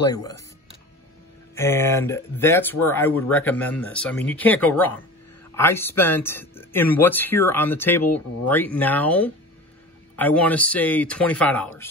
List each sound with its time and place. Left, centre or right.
0.0 s speech: centre
1.5 s speech: centre